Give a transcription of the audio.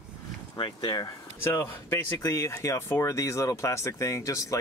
Right there. So basically, you have four of these little plastic things, just